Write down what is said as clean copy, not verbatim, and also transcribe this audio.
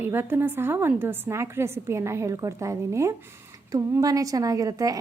ಇವತ್ತೂ ಸಹ ಒಂದು ಸ್ನ್ಯಾಕ್ ರೆಸಿಪಿಯನ್ನು ಹೇಳ್ಕೊಡ್ತಾ ಇದ್ದೀನಿ. ತುಂಬಾ ಚೆನ್ನಾಗಿರುತ್ತೆ.